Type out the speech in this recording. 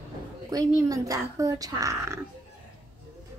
闺蜜们在喝茶。